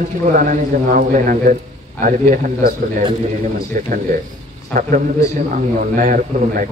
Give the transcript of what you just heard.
लानानै जों आवगायनांगोन आरो बे हान्जा सुरनायाबो बेनिनो मोनसे खोन्दो। साफ्रोमनिसिम आंनि अननाय आरो खुलुमनायखौ।